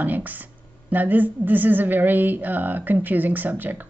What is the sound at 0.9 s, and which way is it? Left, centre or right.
Speech, right.